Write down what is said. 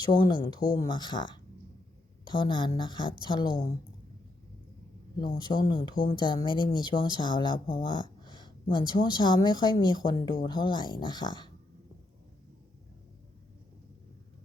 ช่วง1 ทุ่มอะค่ะ เท่านั้นนะคะ ถ้าลงช่วง1 ทุ่มจะไม่ได้มีช่วงเช้าแล้ว เพราะว่าเหมือนช่วงเช้าไม่ค่อยมีคนดูเท่าไหร่นะคะ